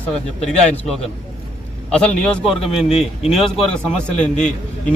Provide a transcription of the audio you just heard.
అని చెప్తారు. ఇదే ఆయన స్లోగన్. అసలు నియోజకవర్గం ఏంది, ఈ నియోజకవర్గ సమస్యలు ఏంది, ఈ